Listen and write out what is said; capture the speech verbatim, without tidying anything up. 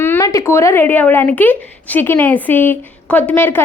కమ్మటి కూర రెడీ అవ్వడానికి చికెన్ వేసి కొత్తిమీర.